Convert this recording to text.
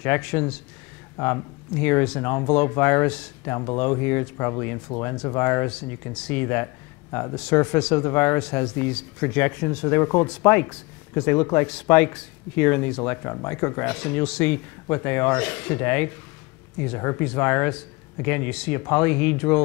Projections. Here is an envelope virus. Down below here, it's probably influenza virus, and you can see that the surface of the virus has these projections. So they were called spikes because they look like spikes here in these electron micrographs, and you'll see what they are today. Here's a herpes virus. Again, you see a polyhedral